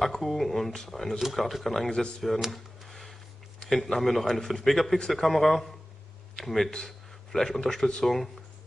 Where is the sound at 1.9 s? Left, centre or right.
Left.